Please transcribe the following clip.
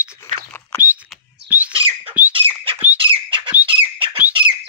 (no speech)